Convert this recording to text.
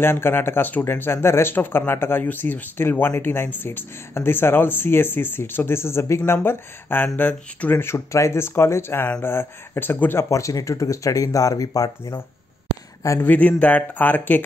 Kalyana Karnataka students, and the rest of Karnataka you see still 189 seats, and these are all CSC seats. So this is a big number, and students should try this college, and it's a good opportunity to study in the RV part, you know. And within that, RK.